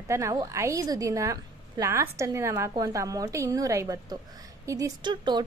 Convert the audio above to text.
ನಾವು 5 ದಿನ ಲಾಸ್ಟಲ್ಲಿ ನಾವು ಹಾಕುವಂಥ ಅಮೌಂಟ್ 250. ಇದಿಷ್ಟು ಟೋಟಲ್.